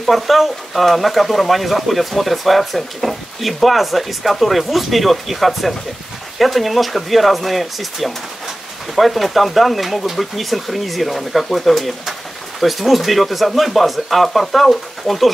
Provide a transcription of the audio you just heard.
Портал, на котором они заходят, смотрят свои оценки, и база, из которой вуз берет их оценки, это немножко две разные системы. И поэтому там данные могут быть не синхронизированы какое-то время. То есть вуз берет из одной базы, а портал, он тоже.